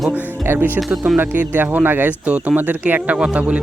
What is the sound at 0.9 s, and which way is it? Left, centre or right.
Speech, centre.